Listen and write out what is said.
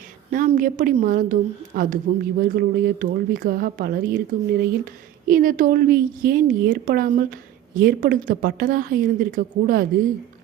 நாம் எப்படி மறந்தோம்? அதுவும் இவர்களுடைய தோல்விக்காக பலர் இருக்கும் நிலையில் இந்த தோல்வி ஏன் ஏற்படாமல் ஏற்படுத்தப்பட்டதாக இருந்திருக்க கூடாது?